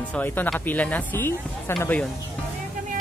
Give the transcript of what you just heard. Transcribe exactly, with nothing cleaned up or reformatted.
So ito, nakapila na si, saan na ba yun?